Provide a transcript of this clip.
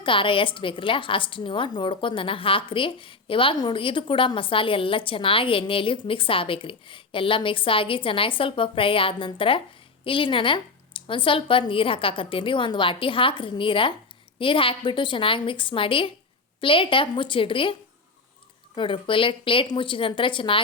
ಖಾರ ಎಷ್ಟು ಬೇಕ್ರಲ್ಲ ಅಷ್ಟು ನೀವು ನೋಡ್ಕೊಂಡು ಹಾಕ್ರಿ. ಇವಾಗ ನೋಡಿ, ಇದು ಕೂಡ ಮಸಾಲೆ ಎಲ್ಲ ಚೆನ್ನಾಗಿ ಎಣ್ಣೆಯಲ್ಲಿ ಮಿಕ್ಸ್ ಆಗ್ಬೇಕ್ರಿ. ಎಲ್ಲ ಮಿಕ್ಸ್ ಆಗಿ ಚೆನ್ನಾಗಿ ಸ್ವಲ್ಪ ಫ್ರೈ ಆದ ನಂತರ ಇಲ್ಲಿ ನಾನು ಒಂದು ಸ್ವಲ್ಪ ನೀರು ಹಾಕಾಕತ್ತೀನಿ ರೀ. ಒಂದು ವಾಟಿ ಹಾಕ್ರಿ ನೀರು. ನೀರು ಹಾಕಿಬಿಟ್ಟು ಚೆನ್ನಾಗಿ ಮಿಕ್ಸ್ ಮಾಡಿ ಪ್ಲೇಟ ಮುಚ್ಚಿಡ್ರಿ. ನೋಡಿರಿ, ಪ್ಲೇಟ್ ಮುಚ್ಚಿದ ನಂತರ ಚೆನ್ನಾಗಿ.